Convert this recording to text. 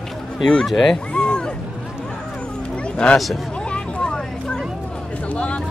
Huge, eh? Massive.